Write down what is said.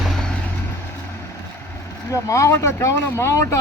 இதை மாவட்ட கவனம், மாவட்ட.